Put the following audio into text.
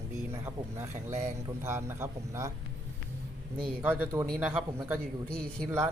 ดีนะครับผมนะแข็งแรงทนทานนะครับผมนะ นี่ก็จะตัวนี้นะครับผมก็อยู่ที่ชิ้นละ